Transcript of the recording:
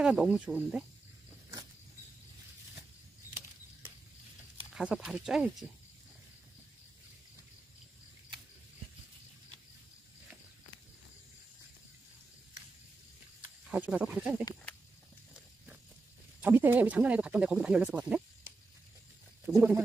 너무 좋은데? 가서 바로 쪄야지. 가져가서 바로 쪄야 돼. 저 밑에 우리 작년에도 봤던데 거기 많이 열렸을 것 같은데? 몽골 텐트.